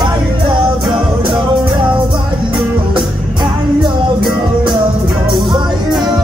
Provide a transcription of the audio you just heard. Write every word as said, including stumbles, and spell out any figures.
I love, love, love, love, I love, I love, love, love, love, I love.